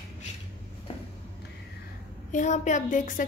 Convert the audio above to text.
यहाँ पे आप देख सकते।